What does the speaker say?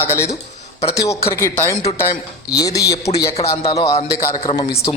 ఆగలేదు. ప్రతి ఒక్కరికి time to time ఏది ఎప్పుడు ఎక్కడ అందాలో అందే కార్యక్రమం ఇస్తూ.